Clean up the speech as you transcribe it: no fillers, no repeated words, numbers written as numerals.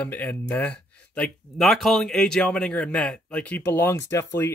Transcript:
And meh. Like, not calling AJ Allmendinger a meh. Like, he belongs definitely